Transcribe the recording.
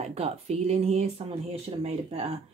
That gut feeling here. Someone here should have made a better